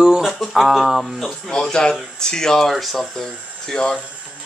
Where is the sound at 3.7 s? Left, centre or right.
Centre.